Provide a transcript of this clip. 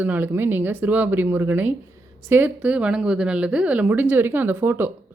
நாளுக்குமே நீங்கள் சிறுவாபுரி முருகனை சேர்த்து வணங்குவது நல்லது. அதில் முடிஞ்ச வரைக்கும் அந்த ஃபோட்டோ.